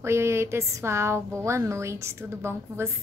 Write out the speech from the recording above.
Oi, oi, oi, pessoal, boa noite, tudo bom com vocês?